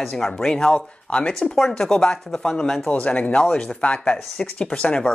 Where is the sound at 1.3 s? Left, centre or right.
Centre.